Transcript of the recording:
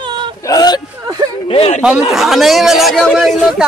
हम खाने ही में लगे हुए हैं, इन लोग।